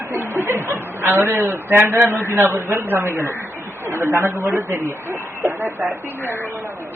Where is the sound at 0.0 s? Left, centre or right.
Right.